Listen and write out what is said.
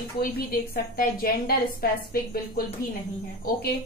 कोई भी देख सकता है, जेंडर स्पेसिफिक बिल्कुल भी नहीं है। ओके।